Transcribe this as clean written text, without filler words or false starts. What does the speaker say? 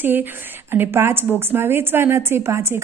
છે અને પાંચ બોક્સમાં વેચવાના છે. પાંચ.